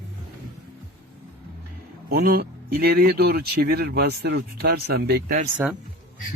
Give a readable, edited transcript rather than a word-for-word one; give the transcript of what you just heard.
Onu ileriye doğru çevirir, bastırır, tutarsam, beklersem şu